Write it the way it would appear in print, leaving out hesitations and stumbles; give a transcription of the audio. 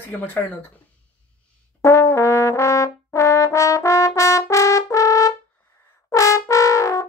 Si chiama Chinatown.